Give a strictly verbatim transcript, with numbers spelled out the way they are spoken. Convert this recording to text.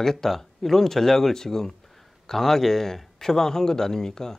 가겠다, 이런 전략을 지금 강하게 표방한 것 아닙니까?